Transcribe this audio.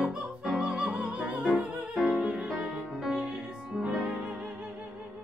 In His name.